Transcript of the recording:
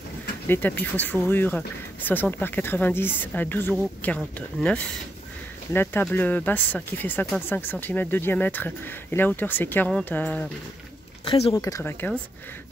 Les tapis phosphorure 60 par 90 à 12,49 €. La table basse qui fait 55 cm de diamètre et la hauteur c'est 40 à 13,95 €.